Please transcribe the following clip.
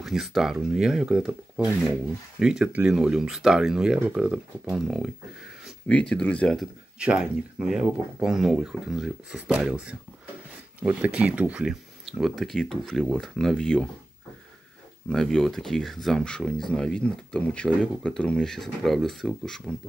Кухни старую, но я ее когда-то покупал новую. Видите, этот линолеум старый, но я его когда-то покупал новый. Видите, друзья, этот чайник, но я его покупал новый, хоть он уже состарился. Вот такие туфли. Вот такие туфли, вот, новье. Новье, вот такие замшевые, не знаю, видно тут тому человеку, которому я сейчас отправлю ссылку, чтобы он